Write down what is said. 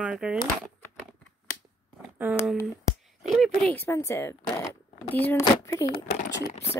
Markers. They can be pretty expensive, but these ones are pretty cheap, so.